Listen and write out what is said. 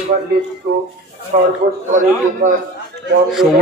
সর্বস্তরের দোকান।